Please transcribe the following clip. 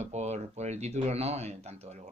Por el título, ¿no? Tanto el